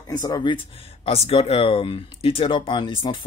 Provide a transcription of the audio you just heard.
Inside of it has got heated up and it's not.